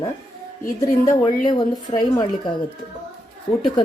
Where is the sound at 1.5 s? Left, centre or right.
Centre.